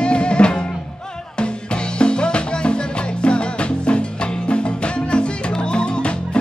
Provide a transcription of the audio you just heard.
Vodka y cerveza.